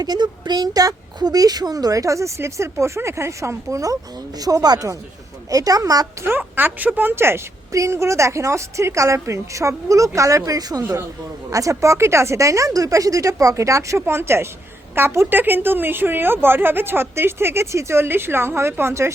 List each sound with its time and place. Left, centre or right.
0.0 s speech: right
6.2 s a woman's voice: right